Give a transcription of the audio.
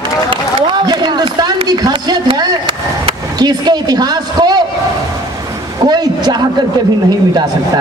ये हिंदुस्तान की खासियत है कि इसके इतिहास को कोई चाह करके भी नहीं मिटा सकता।